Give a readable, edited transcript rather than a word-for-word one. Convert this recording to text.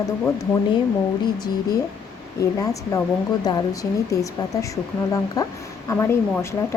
দেবো ধনে, মৌরি, জিরে, এলাচ, লবঙ্গ, দারুচিনি, তেজপাতা, শুকনো লঙ্কা। আমার এই মশলাটা।